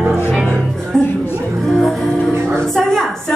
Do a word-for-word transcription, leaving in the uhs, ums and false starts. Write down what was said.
So yeah, so.